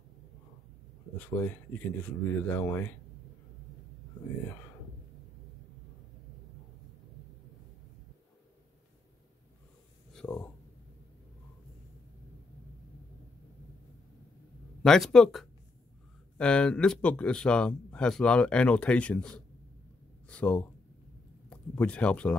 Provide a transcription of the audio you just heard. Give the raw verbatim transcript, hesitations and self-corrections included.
This way, you can just read it that way. Yeah. So, nice book. And this book is, uh, has a lot of annotations, so which helps a lot.